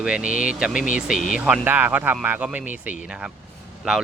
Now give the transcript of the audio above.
เวณนี้จะไม่มีสี Honda เขาทำมาก็ไม่มีสีนะครับ เรา